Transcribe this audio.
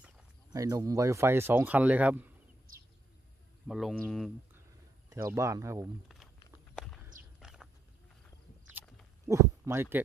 ไอ้หนุ่มไวไฟสองคันเลยครับ มาลงแถวบ้านครับผม อู้ ไม้แกะ